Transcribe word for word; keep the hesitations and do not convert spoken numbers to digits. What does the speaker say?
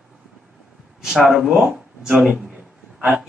সার্বজনীন গেট। আর।